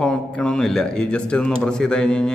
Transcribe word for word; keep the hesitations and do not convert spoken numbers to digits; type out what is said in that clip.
ആക്കണമെന്നില്ല. ഈ ജസ്റ്റ് ഇതൊന്ന് പ്രസ് ചെയ്ത് കഴിഞ്ഞ് കഴിഞ്ഞാൽ.